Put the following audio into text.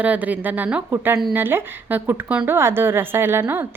ಇರೋದ್ರಿಂದ ನಾನು ಕುಟಾಣಿನಲ್ಲೇ ಕುಟ್ಕೊಂಡು ಅದು ರಸ ಎಲ್ಲನೂ.